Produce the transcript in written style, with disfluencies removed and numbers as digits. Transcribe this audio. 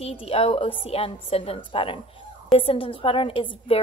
DO, OCN sentence pattern. This sentence pattern is very